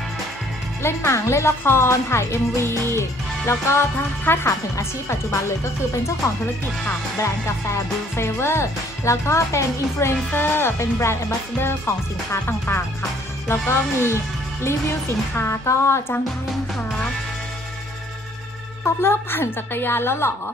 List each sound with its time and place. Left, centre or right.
0.8 s speech: left
1.6 s speech: left
4.2 s speech: left
4.5 s speech: left
7.2 s speech: left
10.3 s speech: left
18.9 s speech: left